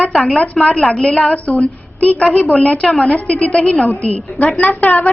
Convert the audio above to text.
चांगलाच मार लागलेला असून ती काही बोलण्याच्या मनस्थितीतही नव्हती. घटनास्थळावर.